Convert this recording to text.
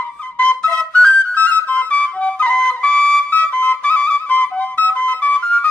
(no speech)